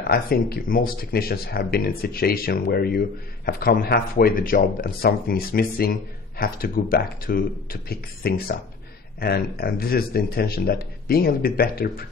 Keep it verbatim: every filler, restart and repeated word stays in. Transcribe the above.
I think most technicians have been in a situation where you have come halfway the job and something is missing, have to go back to, to pick things up. And, and this is the intention, that being a little bit better.